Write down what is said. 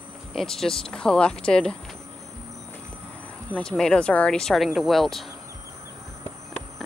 It's just collected. My tomatoes are already starting to wilt.